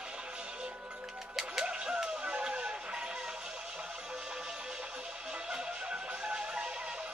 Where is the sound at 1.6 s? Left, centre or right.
Right.